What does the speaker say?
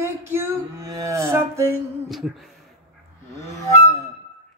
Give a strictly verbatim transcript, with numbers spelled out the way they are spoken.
Make you something.